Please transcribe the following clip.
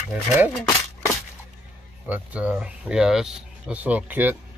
It has them. But yeah, this little kit.